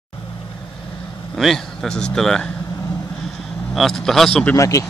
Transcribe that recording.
No niin, tässä sitten astetta hassumpi mäki.